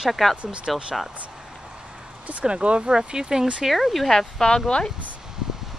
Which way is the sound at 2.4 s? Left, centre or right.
Right.